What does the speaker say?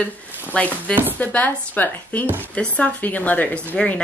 Like this the best, but I think this soft vegan leather is very nice.